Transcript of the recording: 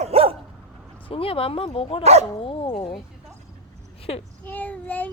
진이야, 맘마 먹어라, 너.